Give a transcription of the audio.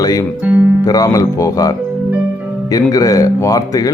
பெறாமல் போகார் என்கிற வார்த்தைகள்.